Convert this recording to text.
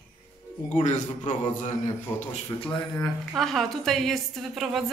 U góry jest wyprowadzenie pod oświetlenie. Aha, tutaj jest wyprowadzenie.